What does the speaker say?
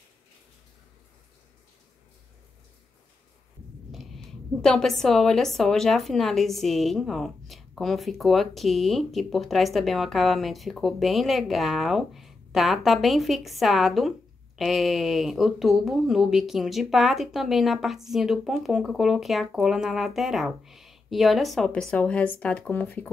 Então, pessoal, olha só, já finalizei, ó, como ficou aqui, que por trás também o acabamento ficou bem legal, tá? Tá bem fixado, o tubo no biquinho de pato e também na partezinha do pompom que eu coloquei a cola na lateral. E olha só, pessoal, o resultado como ficou.